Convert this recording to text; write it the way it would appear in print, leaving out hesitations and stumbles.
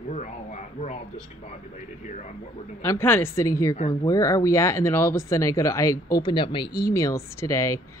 We're all out. We're all discombobulated here on what we're doing. I'm kind of sitting here going, where are we at? And then all of a sudden I opened up my emails today.